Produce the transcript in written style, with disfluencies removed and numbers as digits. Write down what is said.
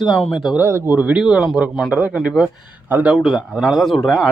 தான் ஆகுமே தவிர அதுக்கு ஒரு விடிவு காலம் பிறக்குமான்றதை கண்டிப்பாக அது டவுட்டு தான். அதனால தான் சொல்கிறேன்.